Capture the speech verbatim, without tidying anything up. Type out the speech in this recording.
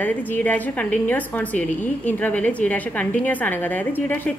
അതായത് g dash continuous on C D. ഈ interval G dash continuous ആണെങ്കിൽ, അതായത് ജി ഡാഷ്.